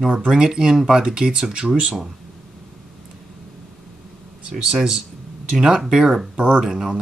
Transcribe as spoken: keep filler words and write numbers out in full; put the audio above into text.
nor bring it in by the gates of Jerusalem. So he says, do not bear a burden on